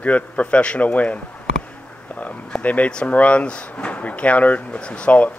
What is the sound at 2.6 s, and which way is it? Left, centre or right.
Speech, left.